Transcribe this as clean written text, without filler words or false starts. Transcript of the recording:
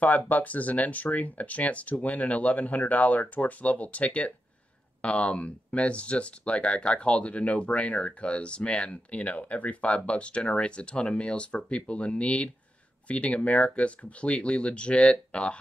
$5 is an entry, a chance to win an $1,100 torch level ticket. Man, it's just like I called it a no-brainer because, man, you know, every $5 generates a ton of meals for people in need. Feeding America is completely legit.